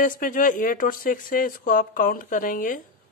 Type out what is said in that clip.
इस पे जो है 8 और 6 है, इसको आप काउंट करेंगे।